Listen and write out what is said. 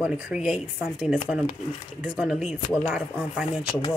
Going to create something that's going to lead to a lot of financial wealth.